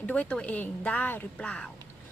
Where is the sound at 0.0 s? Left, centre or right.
Left.